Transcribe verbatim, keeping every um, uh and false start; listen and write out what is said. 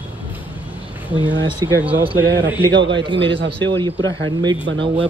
और यहाँ S C का एग्जॉस्ट लगा है, रेप्लिका होगा I think मेरे हिसाब से। और ये पूरा हैंडमेड बना हुआ है।